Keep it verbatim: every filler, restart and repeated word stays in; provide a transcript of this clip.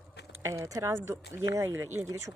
E, terazi yeni ay ile ilgili çok